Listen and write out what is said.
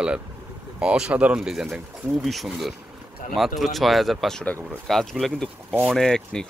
Colour, অসাধারণ design দেখেন, খুবই সুন্দর। মাত্র 6500 টাকা পড়বে। কাজগুলো কিন্তু অনেক নিখুঁত।